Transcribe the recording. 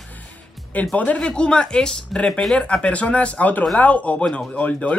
El poder de Kuma es repeler a personas a otro lado, o bueno, o el dolor.